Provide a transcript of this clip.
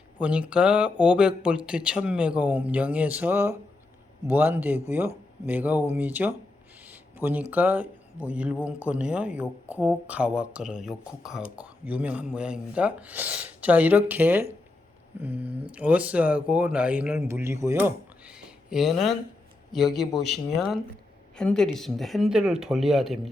보니까 500V 1000메가옴 0에서 무한대고요. 메가옴이죠. 보니까 뭐 일본 거네요. 요코가와 거는 요코가와 거 유명한 모양입니다. 자, 이렇게 earth하고 라인을 물리고요. 얘는 여기 보시면 핸들이 있습니다. 핸들을 돌려야 됩니다.